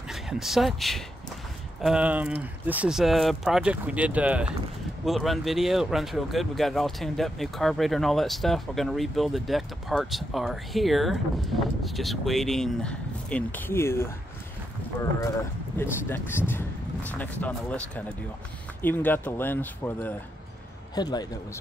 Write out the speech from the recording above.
And such. This is a project we did a Will It Run video. It runs real good. We got it all tuned up, new carburetor and all that stuff. We're going to rebuild the deck. The parts are here. It's just waiting in queue for its next on the list kind of deal. Even got the lens for the headlight that was